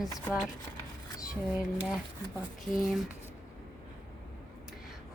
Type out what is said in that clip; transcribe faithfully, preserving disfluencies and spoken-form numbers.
Var. Şöyle bakayım.